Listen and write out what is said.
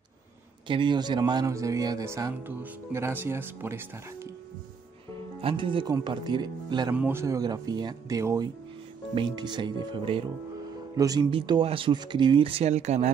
Queridos hermanos de Vidas de Santos, gracias por estar aquí. Antes de compartir la hermosa biografía de hoy, 26 de febrero, los invito a suscribirse al canal.